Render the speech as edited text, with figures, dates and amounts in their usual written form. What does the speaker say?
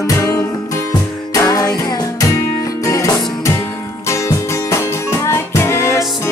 Moon, I am missing you. I guess.